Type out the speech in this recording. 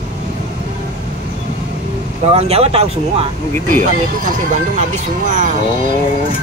Orang Jawa tahu semua. Oh gitu ya. Itu sampai Bandung habis semua. Oh.